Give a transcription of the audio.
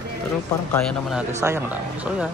Pero parang kaya naman natin. Sayang lang. So yeah.